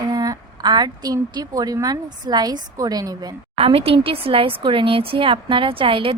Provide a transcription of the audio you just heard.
আর 3টি পরিমাণ স্লাইস করে নেবেন। আমি 3টি স্লাইস করে নিয়েছি, আপনারা চাইলে।